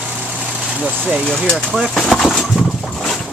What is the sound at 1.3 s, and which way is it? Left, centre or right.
Speech, left.